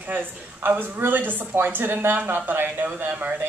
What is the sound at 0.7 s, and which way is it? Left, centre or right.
A woman's voice, right.